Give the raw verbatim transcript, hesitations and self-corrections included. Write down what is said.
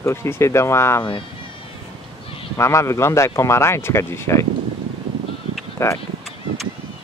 Kusi się do mamy. Mama wygląda jak pomarańczka dzisiaj. Tak.